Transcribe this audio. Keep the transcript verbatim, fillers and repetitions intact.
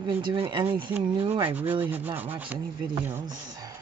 Been doing anything new? I really have not watched any videos.